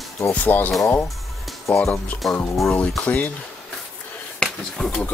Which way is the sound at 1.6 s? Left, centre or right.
Left.